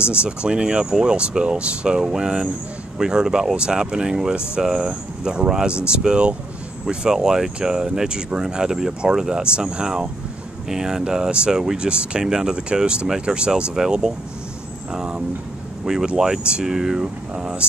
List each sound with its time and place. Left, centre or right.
0.2 s speech: centre